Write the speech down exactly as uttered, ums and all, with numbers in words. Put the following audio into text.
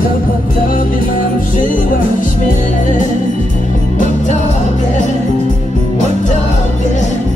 To po tobie mam w żyłach śmiech. Po tobie, po tobie.